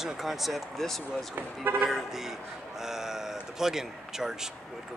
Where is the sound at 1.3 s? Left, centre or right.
Right.